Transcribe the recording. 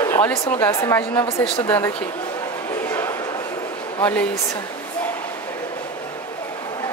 Olha esse lugar, você imagina você estudando aqui. Olha isso.